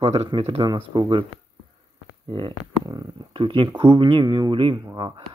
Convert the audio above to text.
Квадрат метрден аспау керек, иә. Тут енді көбіне, мен ойлаймын.